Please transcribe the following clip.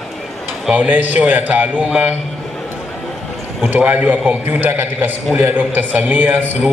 Maonesho ya taaluma, utoaji wa kompyuta katika skuli ya Dr. Samia Suluhu.